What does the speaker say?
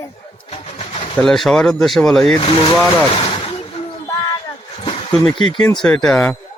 তাহলে সবার উদ্দেশ্যে বলো ঈদ মুবারক। ঈদ মুবারক। তুমি কি কিনছো এটা?